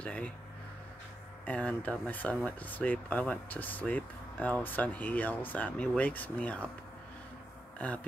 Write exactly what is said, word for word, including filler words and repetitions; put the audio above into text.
Today. And uh, my son went to sleep. I went to sleep. And all of a sudden he yells at me, wakes me up. Uh,